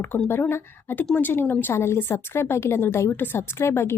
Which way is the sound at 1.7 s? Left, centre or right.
Left.